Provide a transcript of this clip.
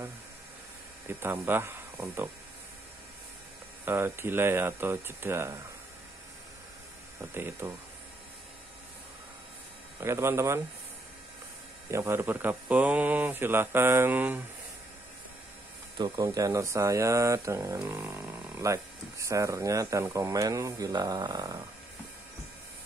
Ditambah untuk delay atau jeda seperti itu. Oke teman-teman yang baru bergabung, silahkan dukung channel saya dengan like, share-nya dan komen bila.